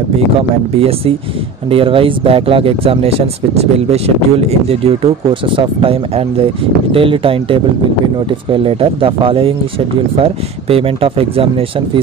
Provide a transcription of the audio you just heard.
BCom and BSc and year-wise backlog examinations which will be scheduled in the due to courses of time and the detailed timetable will be notified later. The following schedule for payment of examination fees.